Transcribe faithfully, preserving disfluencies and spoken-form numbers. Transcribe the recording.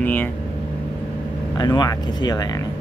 أنواع كثيرة يعني.